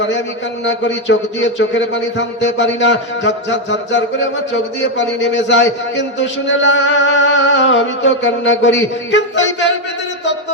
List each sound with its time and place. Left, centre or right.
0.6 s speech: left